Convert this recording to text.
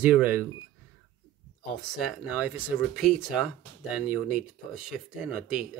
0 offset. Now if it's a repeater, then you'll need to put a shift in, a